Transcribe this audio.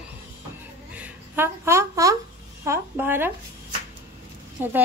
हाँ हाँ हाँ हाँ, बाहर आ।